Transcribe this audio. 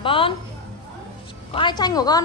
Bon, có ai tranh của con?